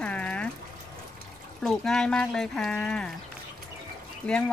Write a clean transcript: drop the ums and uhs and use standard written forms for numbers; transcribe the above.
ปลูกง่ายมากเลยค่ะ เลี้ยง